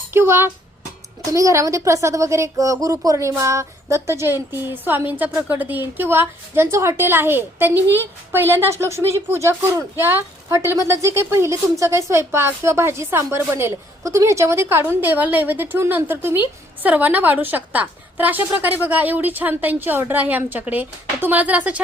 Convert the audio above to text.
किंवा तुम्ही घरामध्ये प्रसाद वगैरे, गुरुपौर्णिमा, दत्त जयंती, स्वामींचा प्रकट दिन किंवा ज्यांचं हॉटेल आहे त्यांनीही पहिल्यांदा अष्टलक्ष्मीची पूजा करून या हॉटेलमधला जे काही पहिले तुमचा काही स्वयंपाक किंवा भाजी सांबर बनेल तो तुम्ही ह्याच्यामध्ये काढून देवाला नैवेद्य ठेवून नंतर तुम्ही सर्वांना वाढू शकता. तर अशा प्रकारे बघा, एवढी छान त्यांची ऑर्डर आहे आमच्याकडे. तर तुम्हाला जर असं छान